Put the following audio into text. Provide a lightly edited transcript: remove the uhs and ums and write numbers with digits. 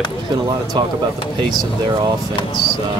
There's been a lot of talk about the pace of their offense.